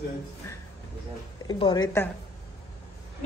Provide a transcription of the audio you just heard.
Iborita.